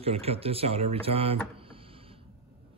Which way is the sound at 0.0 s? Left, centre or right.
Right.